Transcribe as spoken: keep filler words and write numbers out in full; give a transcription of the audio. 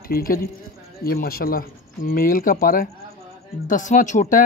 ठीक है जी। ये माशाल्लाह मेल का पर है, दसवां छोटा है।